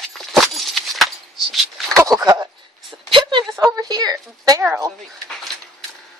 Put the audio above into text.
Oh God. Pippin is over here. Barrel.